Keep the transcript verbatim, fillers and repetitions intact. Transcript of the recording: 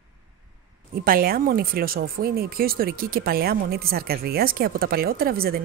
Η Παλαιά Μονή Φιλοσόφου είναι η πιο ιστορική και παλαιά μονή της Αρκαδίας και από τα παλαιότερα βυζαντινά.